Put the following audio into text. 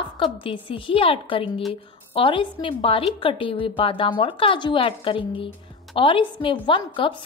Cup देसी घी add करेंगे और इसमें बारीक कटे हुए बादाम और काजू ऐड करेंगे और इसमें 1 कप।